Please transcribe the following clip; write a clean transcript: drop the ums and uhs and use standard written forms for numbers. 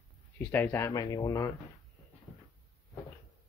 She stays out mainly all night.